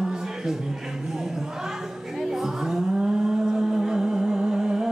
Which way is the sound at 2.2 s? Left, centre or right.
Centre.